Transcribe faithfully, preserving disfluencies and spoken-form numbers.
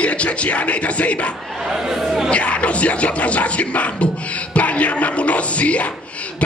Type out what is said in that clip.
Yechechi yaanoita seiba yaanoziva. Zvobva zvazvi mambo panyama munoziva.